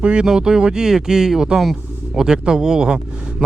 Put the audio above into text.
Відповідно, той водій, який отам, от як та Волга,